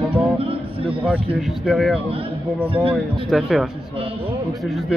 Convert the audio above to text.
Moment, le bras qui est juste derrière au bon moment et Tout à fait, ouais. Voilà. Donc c'est juste des